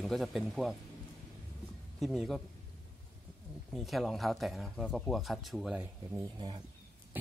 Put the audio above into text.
ก็จะเป็นพวก ที่มีก็ มีแค่รองเท้าแตะนะแล้วก็พวกคัตชูอะไรแบบนี้นะครับ